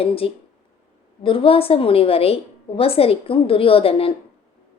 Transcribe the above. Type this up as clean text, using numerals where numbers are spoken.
5. துர்வாச முனிவரை உபசரிக்கும் துரியோதனன்.